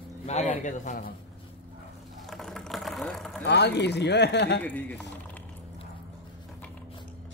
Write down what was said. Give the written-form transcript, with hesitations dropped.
میں کہن کے دساں۔ آ کی سی اوئے؟ ٹھیک ہے، ٹھیک ہے، ٹھیک ہے۔